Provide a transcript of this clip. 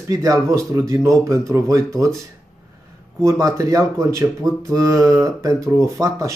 Speedy al vostru din nou pentru voi toți, cu un material conceput pentru fata.